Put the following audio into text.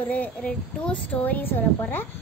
ஒரு two story சொல்ல போகிறேன்.